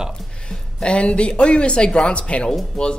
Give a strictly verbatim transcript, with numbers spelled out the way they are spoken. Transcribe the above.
And the O U S A Grants Panel was